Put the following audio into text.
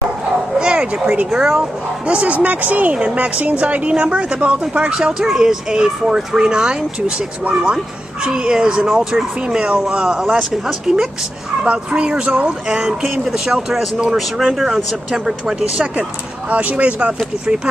There's a pretty girl. This is Maxine, and Maxine's ID number at the Baldwin Park Shelter is A4392611. She is an altered female Alaskan Husky mix, about 3 years old, and came to the shelter as an owner surrender on September 22nd. She weighs about 53 pounds.